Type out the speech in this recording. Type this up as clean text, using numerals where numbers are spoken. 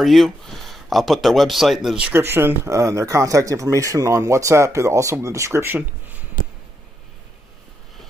I'll put their website in the description, and their contact information on WhatsApp and also in the description.